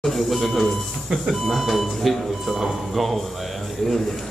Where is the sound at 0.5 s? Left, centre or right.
Centre.